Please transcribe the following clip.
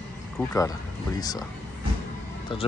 Kukar, Brisa. Także